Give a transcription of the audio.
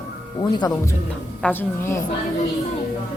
오니까 너무 좋다. 나중에.